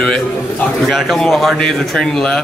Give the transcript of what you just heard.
Do it. We got a couple more hard days of training left.